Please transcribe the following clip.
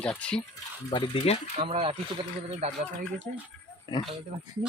যাচ্ছি বাড়ির দিকে। আমরা লাঠি চেপাতে চেপাতে দাঁত ব্যথা হয়ে গেছে, কথা বলতে পারছি না।